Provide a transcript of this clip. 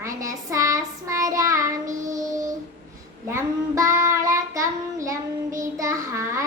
മനസാ സ്മരാമി. ലംബാളകം ലംബിതഹാ.